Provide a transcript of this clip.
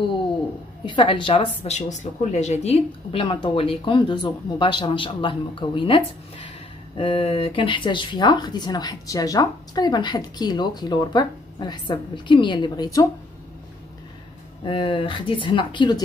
ويفعل الجرس باش يوصلوا كل جديد. وبلا ما نطول لكم دوزو مباشرة ان شاء الله المكونات. كنحتاج فيها، خديت هنا واحد الدجاجة تقريبا واحد كيلو، كيلو وربع على حسب الكمية اللي بغيتو. خديت هنا كيلو.